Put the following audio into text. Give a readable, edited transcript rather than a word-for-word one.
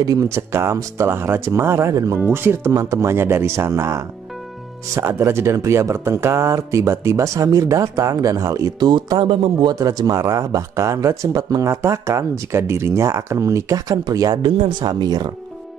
Mencekam setelah Raj marah dan mengusir teman-temannya dari sana. Saat Raj dan Priya bertengkar, tiba-tiba Samir datang dan hal itu tambah membuat Raj marah. Bahkan Raj sempat mengatakan jika dirinya akan menikahkan Priya dengan Samir.